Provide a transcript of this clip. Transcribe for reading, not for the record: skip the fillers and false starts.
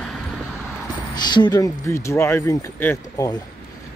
Shouldn't be driving at all.